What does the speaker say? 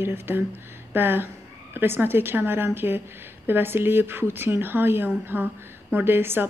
گرفتم و قسمت کمرم که به وسیله پوتین های اونها مورد.